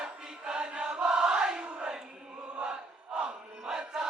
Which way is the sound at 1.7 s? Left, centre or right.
Right.